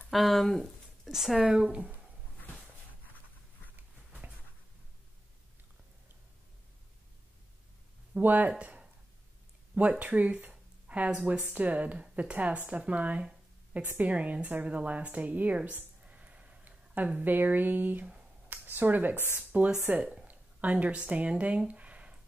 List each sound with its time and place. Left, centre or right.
0.1 s speech: centre
1.4 s speech: centre
1.7 s speech: right
8.2 s speech: right
8.5 s a woman's voice: right
16.1 s a sound: right
18.5 s speech: right
19.9 s a woman's voice: right
21.6 s a sound: right